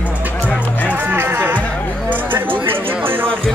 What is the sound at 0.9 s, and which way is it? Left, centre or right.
Music, right.